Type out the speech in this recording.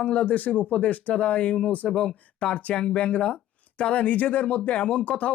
বাংলাদেশের উপদেষ্টারা, ইউনূস এবং তার চ্যাংব্যাংরা, তারা নিজেদের মধ্যে এমন কথা।